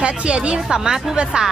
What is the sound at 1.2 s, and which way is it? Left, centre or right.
Speech, right.